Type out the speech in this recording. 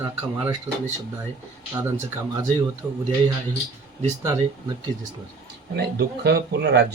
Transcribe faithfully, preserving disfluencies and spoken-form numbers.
अख्खा महाराष्ट्रात निशब्द आहे. दादांचं काम आजही होतं, उद्याही आहे, दिसणार आहे, नक्कीच दिसणार. नाही, दुःख पूर्ण राज्य.